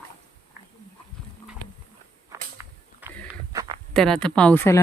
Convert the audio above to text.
तर आता पावसाला.